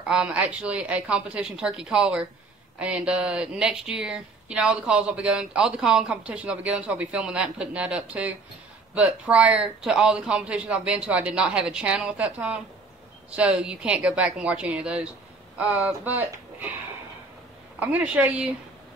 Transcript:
I'm actually a competition turkey caller, and next year, you know, all the calls I'll be going, all the calling competitions I'll be going, so I'll be filming that and putting that up too. But prior to all the competitions I've been to, I did not have a channel at that time, so you can't go back and watch any of those. But I'm going to show you.